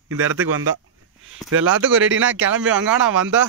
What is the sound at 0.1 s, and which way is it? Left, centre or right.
Speech, right.